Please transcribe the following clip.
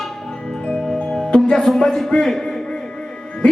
तुमच्या सुंबाची पीळ.